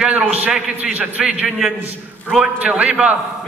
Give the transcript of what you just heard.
General Secretaries of trade unions wrote to Labour.